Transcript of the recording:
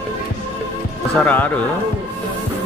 사라 아르.